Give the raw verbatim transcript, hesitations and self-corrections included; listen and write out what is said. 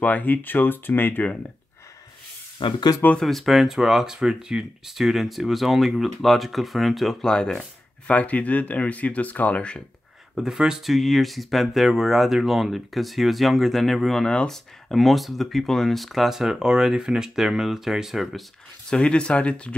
Why he chose to major in it. Now, because both of his parents were Oxford students, it was only logical for him to apply there. In fact, he did and received a scholarship. But the first two years he spent there were rather lonely because he was younger than everyone else and most of the people in his class had already finished their military service. So he decided to